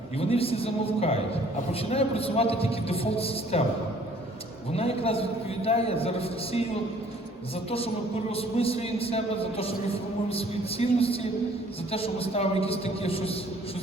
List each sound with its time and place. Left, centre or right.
0.2 s a man's voice: left
4.7 s a man's voice: left
8.3 s a man's voice: left